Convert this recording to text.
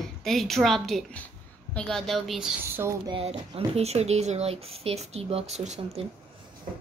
They dropped it. My god, that would be so bad. I'm pretty sure these are like 50 bucks or something.